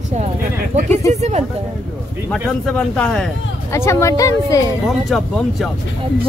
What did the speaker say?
अच्छा, वो किस चीज से बनता है? मटन से बनता है। अच्छा, मटन से। बम चॉप, बम चॉप।